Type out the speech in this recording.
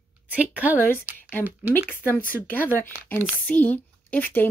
Take colors and mix them together and see if they